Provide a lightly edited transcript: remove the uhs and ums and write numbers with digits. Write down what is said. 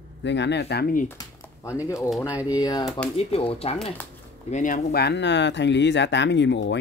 Dây ngắn này là 80.000. Còn những cái ổ này thì còn ít cái ổ trắng này thì bên em cũng bán thanh lý giá 80.000 một ổ.